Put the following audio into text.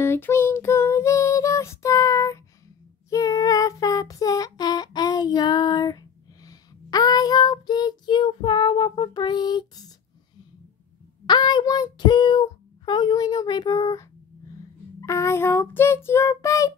Twinkle, little star, you're a fab. I hope that you fall off a bridge. I want to throw you in a river. I hope that your baby.